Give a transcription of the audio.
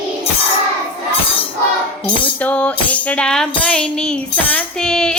હું તો એકડા ભાઈની સાથે.